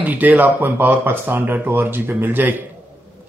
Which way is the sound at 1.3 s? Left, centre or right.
Right.